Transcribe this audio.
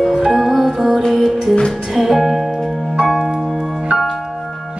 얼어버릴 듯해.